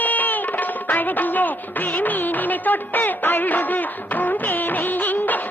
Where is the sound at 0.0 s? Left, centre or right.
Left.